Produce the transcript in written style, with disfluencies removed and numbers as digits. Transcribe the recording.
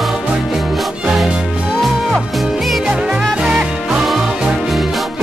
Ooh, need your loving.